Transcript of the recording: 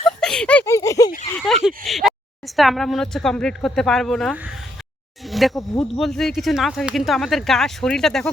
আমরা মনে হচ্ছে কমপ্লিট করতে পারবো না। দেখো ভূত বলতে কিছু না থাকে, কিন্তু আমাদের গা শরীরটা দেখো।